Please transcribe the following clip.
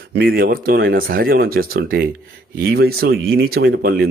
మీరు ఎవరితోనైనా సహజీవనం చేస్తుంటే ఈ వయసులో ఈ నీచమైన పనులు.